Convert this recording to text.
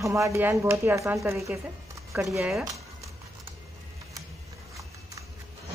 हमारा डिज़ाइन बहुत ही आसान तरीके से कट जाएगा।